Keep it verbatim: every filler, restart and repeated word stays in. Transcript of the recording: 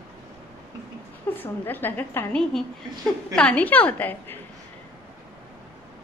सुंदर लगा तानी। तानी क्या होता है?